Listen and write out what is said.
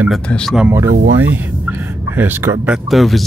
And the Tesla Model Y has got better visibility.